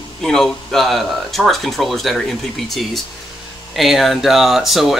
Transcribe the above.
you know, charge controllers that are MPPTs. And so